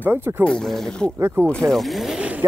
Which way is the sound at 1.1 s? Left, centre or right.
Right.